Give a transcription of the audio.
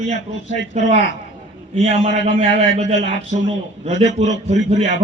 અહીંયા પ્રોત્સાહિત કરવા અહીંયા અમારા ગામે આવ્યા એ બદલ આપ સૌનો હૃદયપૂર્વક ફરી ફરી આભાર.